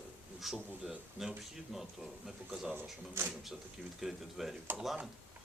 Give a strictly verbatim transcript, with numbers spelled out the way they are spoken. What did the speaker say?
Якщо буде необхідно, то ми показали, що ми можемо все-таки відкрити двері в парламент.